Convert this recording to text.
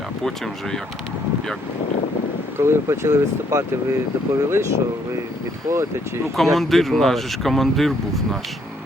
А потім вже як буде. Коли ви почали відступати, ви доповіли, що ви відходите? Чи Ну, командир, наш же ж командир був наш.